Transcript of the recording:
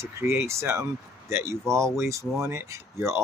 To create something that you've always wanted. You're